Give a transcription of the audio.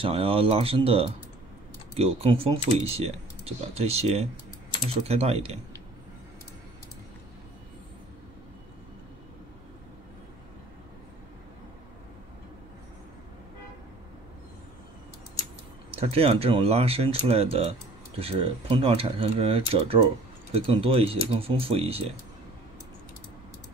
想要拉伸的有更丰富一些，就把这些参数开大一点。它这样这种拉伸出来的，就是碰撞产生这种褶皱会更多一些，更丰富一些。